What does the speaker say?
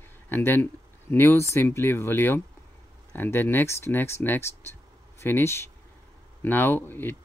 And then new simply volume, and then next, next, next, finish. Now it